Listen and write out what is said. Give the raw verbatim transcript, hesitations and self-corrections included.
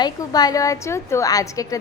খুব ভালো আছো। তো আজকে একটা